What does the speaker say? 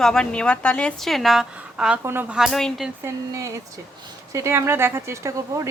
আবার নেওয়ার তালে এসছে না কোনো ভালো ইন্টেনশনে এসছে, সেটাই আমরা দেখার চেষ্টা করবো।